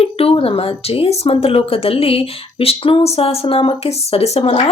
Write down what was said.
2 ನಮ್ಮ JS ಮಂತ್ರಲೋಕದಲ್ಲಿ ವಿಷ್ಣು ಸಹಸ್ರನಾಮಕ್ಕೆ ಸರಿಸಮನಾದ.